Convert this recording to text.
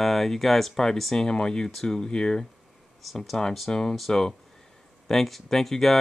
You guys probably be seeing him on YouTube here sometime soon. So thank you guys.